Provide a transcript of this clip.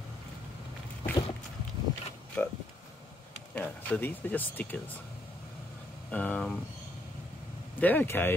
But yeah, so these are just stickers. They're okay.